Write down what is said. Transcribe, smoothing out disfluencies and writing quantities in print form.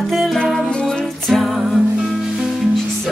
De la mulți ani. Și să